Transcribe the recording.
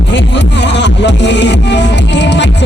เพลงลาลอย ที่มัน